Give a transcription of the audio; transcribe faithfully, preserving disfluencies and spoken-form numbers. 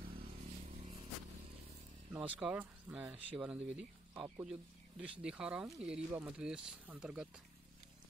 नमस्कार, मैं शिवानंद द्विवेदी आपको जो दृश्य दिखा रहा हूँ ये रीवा मध्य प्रदेश अंतर्गत।